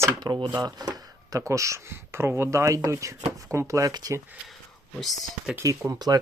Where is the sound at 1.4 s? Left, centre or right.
Right.